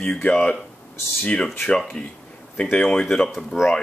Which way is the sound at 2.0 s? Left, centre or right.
Centre.